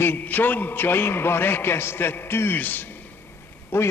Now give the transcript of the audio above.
Mint csontjaimba rekesztett tűz, olyan.